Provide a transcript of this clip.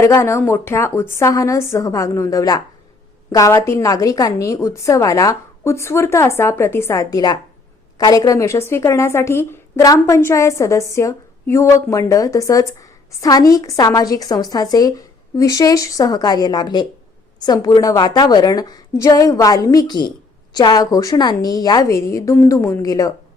वर्गानं मोठ्या उत्साहानं सहभाग नोंदवला. गावातील नागरिकांनी उत्सवाला उत्स्फूर्त असा प्रतिसाद दिला. कार्यक्रम यशस्वी करण्यासाठी ग्रामपंचायत सदस्य, युवक मंडळ तसंच स्थानिक सामाजिक संस्थाचे विशेष सहकार्य लाभले. संपूर्ण वातावरण जय वाल्मिकी च्या घोषणांनी यावेळी दुमदुमून गेलं.